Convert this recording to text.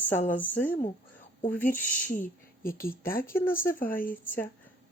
Писала зиму у вірші, який так і називається.